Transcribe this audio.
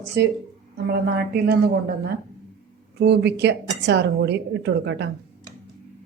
കുറച്ച് നമ്മളെ നാട്ടിൽ നിന്ന് കൊണ്ടുവന്ന റൂബിക്ക അച്ചാറും കൂടി ഇട്ട് കൊടുക്കാം കേട്ടോ.